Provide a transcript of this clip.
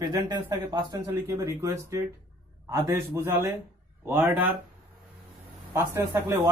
Present tense থাকে, past tense হলে কি হবে? রিকোয়েস্টেড। আদেশ বোঝালে order, past tense থাকলে।